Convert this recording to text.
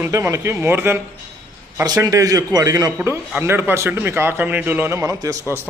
ఉంటే మనకి more than percentage ఎక్కువ అడిగినప్పుడు 100% మీకు ఆ కమ్యూనిటీలోనే మనం తీసుకొస్తాం.